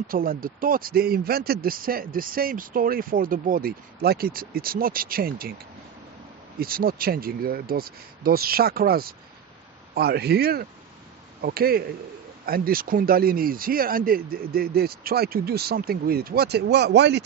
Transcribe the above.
And the thoughts, they invented the same story for the body. Like it's not changing. It's not changing. Those chakras are here, okay, and this Kundalini is here, and they try to do something with it. While it